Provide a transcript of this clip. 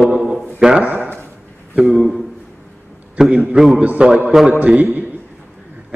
Grass to improve the soil quality.